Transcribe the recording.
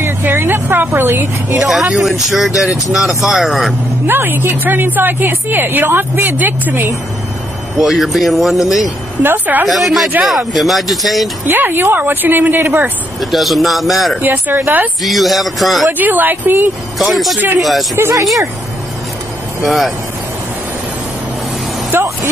You're carrying it properly. You don't have you ensured that it's not a firearm? No, you keep turning so I can't see it. You don't have to be a dick to me. Well, you're being one to me. No, sir. I'm doing my job. Am I detained? Yeah, you are. What's your name and date of birth? It does not matter. Yes, sir, it does. Do you have a crime? Would you like me to Call your put you in? He's right supervisor, please. here. All right. Don't.